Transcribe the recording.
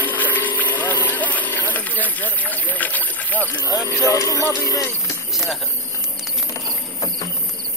ما في.